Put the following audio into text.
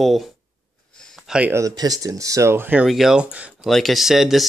Full height of the piston. So here we go. Like I said, this